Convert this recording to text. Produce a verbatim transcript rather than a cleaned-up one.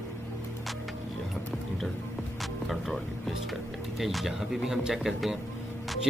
यहाँ पे inter control paste कर दिया, ठीक है। यहाँ पे भी हम चेक करते हैं। ये।